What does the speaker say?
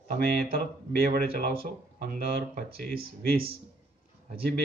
તમે તરત બે વડે ચલાવશો, 15, 25, 20, હજી બે.